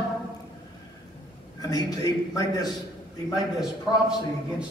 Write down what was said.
And he made this prophecy against